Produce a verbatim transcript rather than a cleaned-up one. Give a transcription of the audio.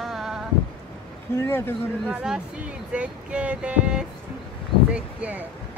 綺麗なところです。素晴らしい絶景です。絶景。